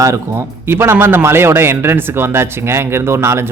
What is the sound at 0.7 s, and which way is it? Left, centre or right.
Speech, right.